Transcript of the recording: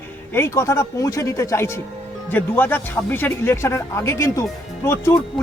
এই কথাটা পৌঁছে দিতে চাইছি যে 2026-এর ইলেকশনের আগে কিন্তু প্রচুর।